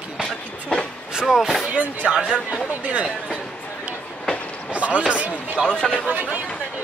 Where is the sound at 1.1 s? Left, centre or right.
Centre.